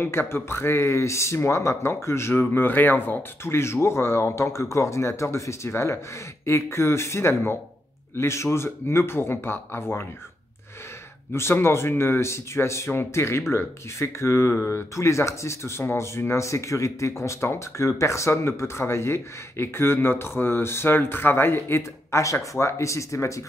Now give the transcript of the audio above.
Donc à peu près 6 mois maintenant que je me réinvente tous les jours en tant que coordinateur de festival et que finalement, les choses ne pourront pas avoir lieu. Nous sommes dans une situation terrible qui fait que tous les artistes sont dans une insécurité constante, que personne ne peut travailler et que notre seul travail est à chaque fois et systématiquement.